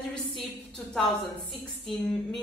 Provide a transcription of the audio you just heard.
Recipe 2016.